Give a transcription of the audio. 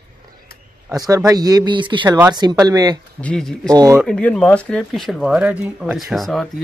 असगर भाई, ये भी इसकी शलवार सिंपल में है? जी जी, और Indian mass crepe की शलवार है जी, और इसके साथ ये।